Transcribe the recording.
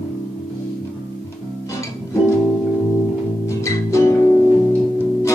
(no speech)